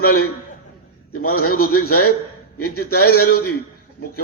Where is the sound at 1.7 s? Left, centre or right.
Left.